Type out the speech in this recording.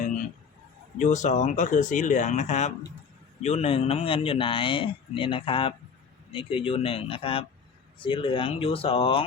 U2 ก็คือสีเหลืองนะครับ U1 น้ำเงินอยู่ไหน นี่นะครับ นี่คือ U1 นะครับ สีเหลือง U2